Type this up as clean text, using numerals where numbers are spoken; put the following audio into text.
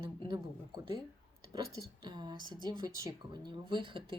Не було куди. Ти просто сидів в очікуванні. Виїхати.